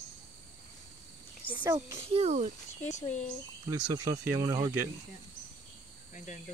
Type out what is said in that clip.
So cute. Excuse me. It looks so fluffy, I want to hug it.